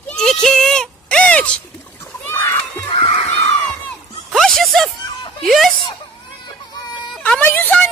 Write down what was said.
2, 3. Koş Yusuf. 100. Ama 100.